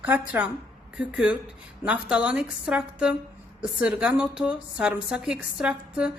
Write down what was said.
Katran, kükürt, naftalan ekstraktı, ısırgan otu, sarımsak ekstraktı.